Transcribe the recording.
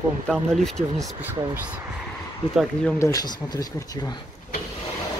Там на лифте вниз спускаешься. Итак, идем дальше смотреть квартиру.